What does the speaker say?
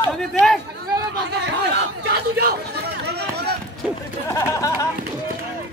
अभी देख।